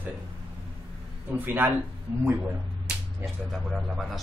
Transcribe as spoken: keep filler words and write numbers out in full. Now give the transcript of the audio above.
Un final muy bueno. Espectacular la banda.